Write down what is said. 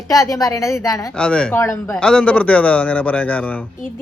ഏറ്റവും ആദ്യം പറയണത് ഇതാണ്. അതെ. കുളമ്പ്. അതെന്താ പ്രത്യേകത അങ്ങനെ പറയാൻ കാരണം?